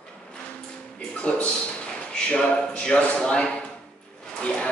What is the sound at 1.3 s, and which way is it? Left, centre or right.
A man's voice, left.